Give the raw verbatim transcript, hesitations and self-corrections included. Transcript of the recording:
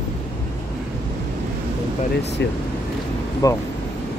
Bem parecido. Bom.